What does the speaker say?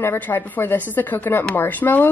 Never tried before. This is the coconut marshmallow.